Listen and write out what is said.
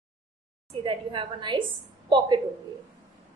See that you have a nice pocket over here.